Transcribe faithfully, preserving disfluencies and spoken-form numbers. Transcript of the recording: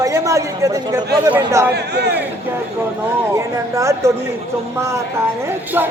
பயமாக இருக்கிறது, நீங்கள் போக வேண்டாம். கேட்கணும். ஏனென்றால் நீ சும்மா தானே.